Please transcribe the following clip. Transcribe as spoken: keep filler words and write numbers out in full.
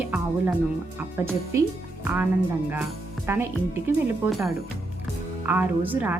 ఆవులను అప్పజెప్పి ఆనందంగా తన ఇంటికి వెళ్ళిపోతాడు. ఆ రోజు రాత్రి.